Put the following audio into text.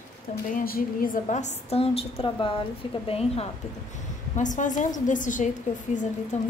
Também agiliza bastante o trabalho, fica bem rápido. Mas fazendo desse jeito que eu fiz ali também.